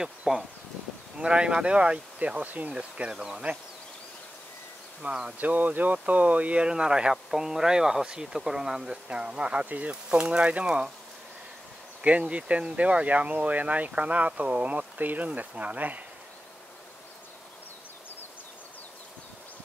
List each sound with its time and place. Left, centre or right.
0.0 s speech: centre; by 2.7 s right
2.7 s speech: right
5.0 s speech: right
12.0 s speech: right